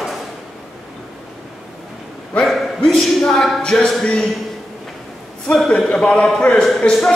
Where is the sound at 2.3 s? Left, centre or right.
Left.